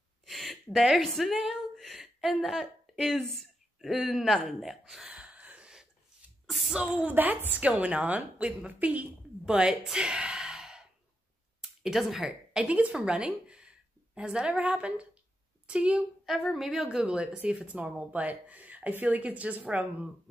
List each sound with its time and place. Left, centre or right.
0.3 s speech: centre
1.5 s a sound: centre
3.9 s speech: centre
5.1 s gasp: right
6.4 s a sound: centre
7.0 s speech: right
9.5 s speech: centre
9.9 s gasp: centre
11.8 s a woman's voice: centre
12.6 s a woman's voice: right
16.5 s speech: centre
16.8 s speech: centre